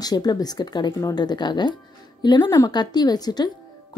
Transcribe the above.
ஷேப்பில் பிஸ்கட் கிடைக்கணுன்றதுக்காக. இல்லைன்னா நம்ம கத்தி வச்சுட்டு.